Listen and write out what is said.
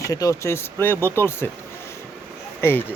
সেটা হচ্ছে স্প্রে বোতল সেট। এই যে।